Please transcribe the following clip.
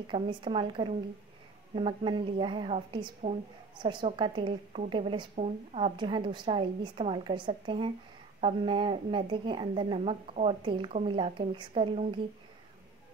कम इस्तेमाल करूँगी। नमक मैंने लिया है ½ टीस्पून, सरसों का तेल 2 टेबल स्पून। आप जो है दूसरा ऑयल भी इस्तेमाल कर सकते हैं। अब मैं मैदे के अंदर नमक और तेल को मिला के मिक्स कर लूँगी।